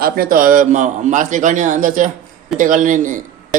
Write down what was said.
આપણે તો હવે માછલી ઘરની અંદર છે.